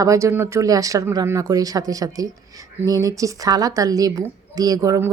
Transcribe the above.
খাবার জন্য চলে আসলাম রান্না করে সাথে সাথেই নিয়ে নিচ্ছি সালাদ আর লেবু দিয়ে গরম।